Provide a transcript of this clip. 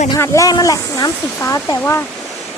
มือนหาดแรกนั่นแหละน้ำสีฟ้าแต่ว่า